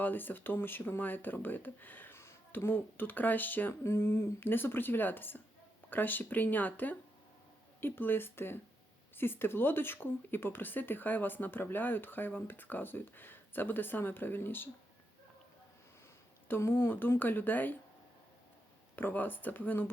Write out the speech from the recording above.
В тому, що ви маєте робити. Тому тут краще не супротивлятися, краще прийняти і плисти, сісти в лодочку і попросити, хай вас направляють, хай вам підказують. Це буде саме правильніше. Тому думка людей про вас, це повинно